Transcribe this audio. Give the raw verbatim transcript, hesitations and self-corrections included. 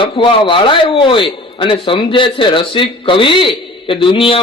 લખવા વાળા હોય અને સમજે છે રસિક કવિ કે દુનિયા.